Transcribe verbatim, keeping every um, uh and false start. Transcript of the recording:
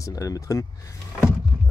Sind alle mit drin.